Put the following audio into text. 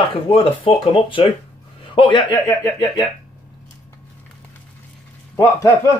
Of where the fuck I'm up to. Oh, yeah. Black pepper.